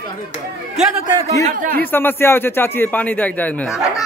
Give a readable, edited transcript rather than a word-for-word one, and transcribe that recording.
के देतै? की समस्या होइ छै चाची पानी जाय जाय में?